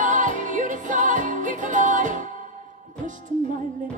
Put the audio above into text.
You decide, we collide. Push to my limit.